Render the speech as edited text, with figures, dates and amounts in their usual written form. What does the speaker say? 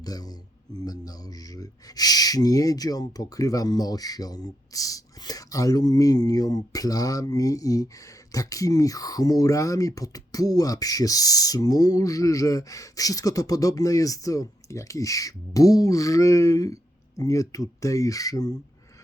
Mnoży, śniedzią pokrywa mosiądz, aluminium plami i takimi chmurami pod pułap się smuży, że wszystko to podobne jest do jakiejś burzy nietutejszym.